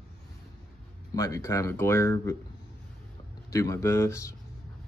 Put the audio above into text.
Might be kind of a glare, but do my best.